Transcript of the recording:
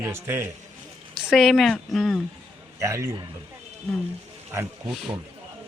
చేస్తే సేమే. వాల్యూ ఉండదు. ఆయన కోట్లు ఉండదు.